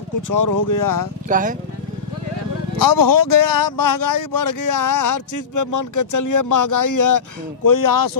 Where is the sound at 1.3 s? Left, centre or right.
Right.